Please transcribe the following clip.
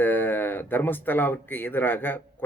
தர்மஸ்தலாவிற்கு எதிராக.